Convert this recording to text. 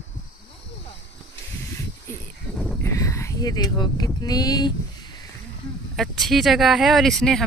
ये देखो कितनी अच्छी जगह है और इसने।